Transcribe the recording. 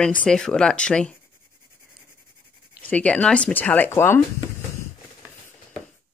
And see if it will actually. So you get a nice metallic one.